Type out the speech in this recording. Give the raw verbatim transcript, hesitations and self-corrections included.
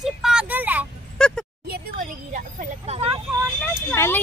पागल है। ये भी बोलेगी फलक पागल है। पहले।